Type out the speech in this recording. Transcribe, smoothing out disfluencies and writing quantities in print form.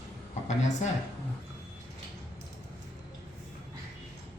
পানি আছে?